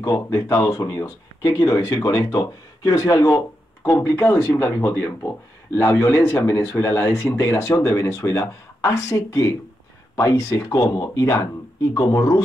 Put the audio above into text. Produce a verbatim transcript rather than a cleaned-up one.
De Estados Unidos. ¿Qué quiero decir con esto? Quiero decir algo complicado y simple al mismo tiempo. La violencia en Venezuela, la desintegración de Venezuela, hace que países como Irán y como Rusia